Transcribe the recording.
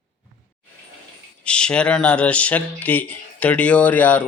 ಶರಣರ ಶಕ್ತಿ ತಡೆಯೋರ್ಯಾರು?